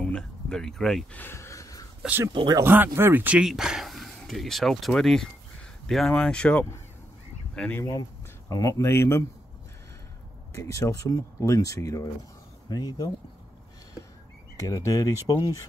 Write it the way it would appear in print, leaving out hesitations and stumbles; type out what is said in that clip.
Very grey. A simple little hack, very cheap. Get yourself to any DIY shop, anyone, I'll not name them. Get yourself some linseed oil. There you go. Get a dirty sponge.